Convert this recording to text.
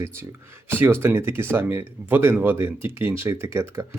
Всі остальні такі самі в один в один, тільки інша етикетка.